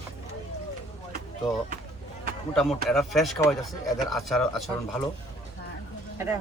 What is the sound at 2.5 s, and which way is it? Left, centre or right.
Speech, centre.